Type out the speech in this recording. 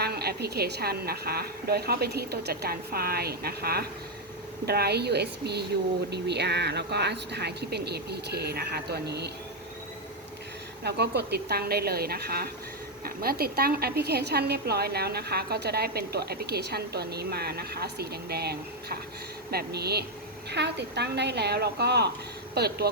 แอปพลิเคชันนะคะ โดยเข้าไปที่ตัวจัดการไฟล์นะคะ Drive USB U DVR แล้วก็อันสุดท้ายที่เป็น APK นะคะ ตัวนี้ เราก็กดติดตั้งได้เลยนะคะ เมื่อติดตั้งแอปพลิเคชันเรียบร้อยแล้วนะคะ ก็จะได้เป็นตัวแอปพลิเคชันตัวนี้มานะคะ สีแดงๆค่ะ แบบนี้ถ้าติดตั้งได้แล้วเราก็เปิดตัว